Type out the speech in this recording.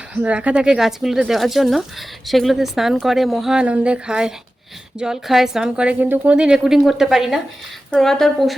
রাখা থাকে গাছগুলোতে দেওয়ার জন্য, সেগুলোতে স্নান করে, মহা আনন্দে খায়, জল খায়, স্নান করে, কিন্তু কোনোদিন রেকর্ডিং করতে পারি না, কারণ ওরা তো আর।